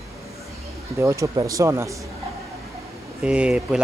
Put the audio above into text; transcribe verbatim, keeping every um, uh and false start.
De ocho personas. Eh, pues.